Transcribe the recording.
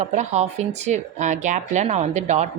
அப்புறம் half inch கேப்பில் நான் வந்து டாட்.